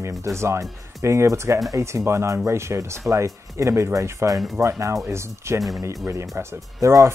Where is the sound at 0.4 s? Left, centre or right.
Right.